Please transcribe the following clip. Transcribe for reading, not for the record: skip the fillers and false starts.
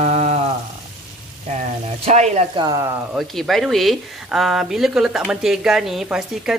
Kan, cairlah kau. Okay, by the way, bila kau letak mentega ni, pastikan.